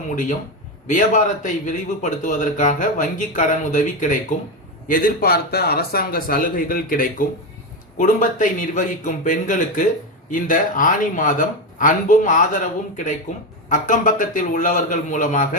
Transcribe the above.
முடியும். வியாபாரத்தை விரிவுபடுத்துவதற்காக வங்கி கடன் உதவி கிடைக்கும். எதிர்பார்த்த அரசாங்க சலுகைகள் கிடைக்கும். குடும்பத்தை நிர்வகிக்கும் பெண்களுக்கு இந்த ஆனி மாதம் அன்பும் ஆதரவும் கிடைக்கும். அக்கம் பக்கத்தில் உள்ளவர்கள் மூலமாக.